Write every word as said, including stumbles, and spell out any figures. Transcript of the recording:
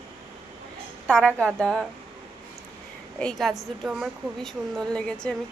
তারা গাঁদা। এই গাছ দুটো আমার খুবই সুন্দর লেগেছে। আমি।